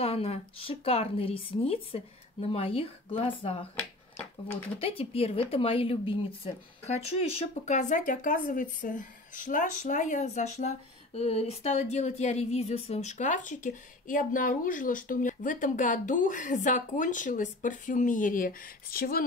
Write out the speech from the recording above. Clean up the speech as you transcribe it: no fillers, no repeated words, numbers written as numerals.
Она шикарные ресницы на моих глазах. Вот эти первые, это мои любимицы. Хочу еще показать, оказывается, шла я, зашла, стала делать я ревизию в своем шкафчике и обнаружила, что у меня в этом году закончилась парфюмерия. С чего